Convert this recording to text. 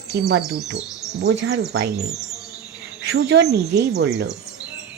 কিংবা দুটো, বোঝার উপায় নেই। সুজন নিজেই বলল।